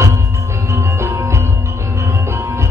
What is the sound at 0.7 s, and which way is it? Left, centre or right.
Music, right.